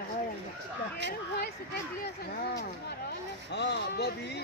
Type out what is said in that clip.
हाँ बॉबी।